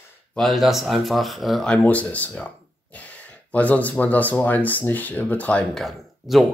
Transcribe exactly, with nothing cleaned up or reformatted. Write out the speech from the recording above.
Weil das einfach äh, ein Muss ist, ja. Weil sonst man das so eins nicht äh, betreiben kann. So.